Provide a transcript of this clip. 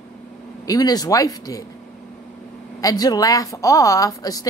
Even his wife did. And to laugh off a